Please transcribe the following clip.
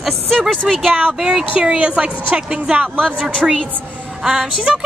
A super sweet gal, very curious, likes to check things out, loves her treats. She's okay.